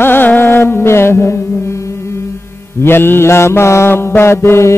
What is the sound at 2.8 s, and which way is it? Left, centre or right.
Mantra, left.